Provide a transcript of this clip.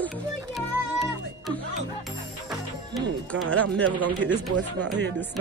Oh God, I'm never gonna get this boy from out here this snow.